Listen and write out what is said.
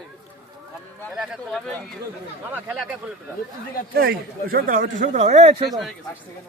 এই সরে দাঁড়াও, একটু সরে দাঁড়াও, এই সরে দাঁড়াও।